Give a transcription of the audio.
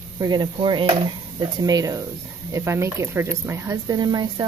We're going to pour in the tomatoes. If I make it for just my husband and myself,